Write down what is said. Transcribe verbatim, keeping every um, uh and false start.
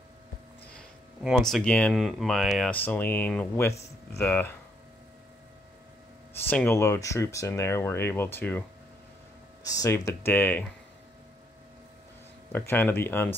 Once again, my uh, Selene with the single load troops in there were able to save the day. They're kind of the